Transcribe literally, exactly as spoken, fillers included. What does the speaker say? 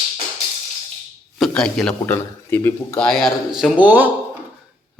तर काय केलं कुठं ना ते बी काय यार शंभू.